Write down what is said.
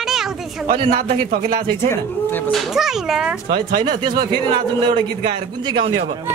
आउँदैछ। अहिले नाच्दाखेरि थकै लागेको छैन? छैन। छैन। त्यसो भए फेरि नाचौँ ल एउटा गीत गाएर। कुन चाहिँ गाउने अब?